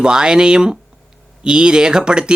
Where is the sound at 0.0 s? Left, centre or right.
Centre.